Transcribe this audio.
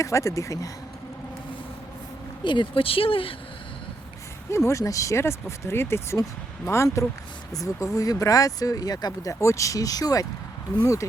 Хватить дихання. І відпочили. І можна ще раз повторити цю мантру, звукову вібрацію, яка буде очищувати внутрішню.